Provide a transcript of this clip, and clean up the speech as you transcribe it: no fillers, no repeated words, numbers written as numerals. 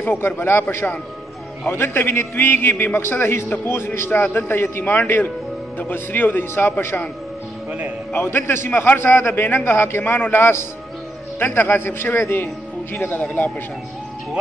او کربلا په شان. او دلته وینې تویږي بې مقصده، هیڅ تپوس نشته، دلته یتیمان ډېر د بصري او د عیسی په شان. او دلته سیمه خرڅه د بېننګه حاکمانو لاس، دلته غاصب شوی دی فوجي لکه د غلا په شان.